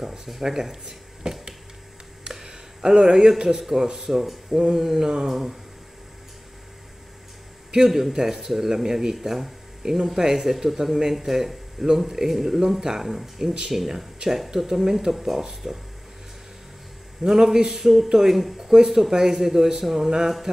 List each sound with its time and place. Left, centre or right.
0.0 s speech: centre
2.2 s a sound: right
3.8 s speech: centre
4.5 s a sound: right
4.7 s speech: centre
7.7 s speech: centre
15.6 s speech: centre
17.3 s a man's voice: centre